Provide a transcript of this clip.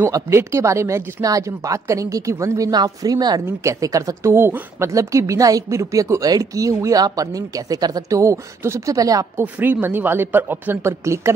Update के बारे में, जिसमें आज हम बात करेंगे कि वन विन में आप फ्री में अर्निंग कैसे कर सकते हो, मतलब कि बिना एक भी रुपये को ऐड किए हुए आप अर्निंग कैसे कर सकते हो। तो सबसे पहले आपको फ्री मनी वाले पर ऑप्शन पर क्लिक कर।